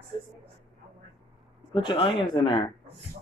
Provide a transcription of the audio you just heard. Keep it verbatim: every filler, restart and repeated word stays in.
Put your onions in there.